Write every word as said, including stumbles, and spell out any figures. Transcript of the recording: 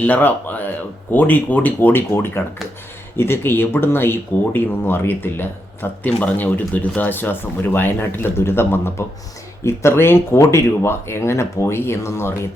ചില്ലറ കോടി കോടി കോടി കോടി കണക്ക്. ഇതൊക്കെ എവിടുന്നാ ഈ കോടി എന്നൊന്നും അറിയത്തില്ല. സത്യം പറഞ്ഞ ഒരു ദുരിതാശ്വാസം, ഒരു വയനാട്ടിലെ ദുരിതം വന്നപ്പം ഇത്രയും കോടി രൂപ എങ്ങനെ പോയി എന്നൊന്നും അറിയത്തില്ല.